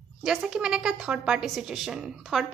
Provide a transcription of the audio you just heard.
जैसा कि मैंने कहा, third party situation, third.